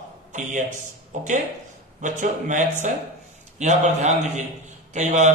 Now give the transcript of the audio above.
px। Okay बच्चों, maths है, यहाँ पर ध्यान दीजिए, कई बार।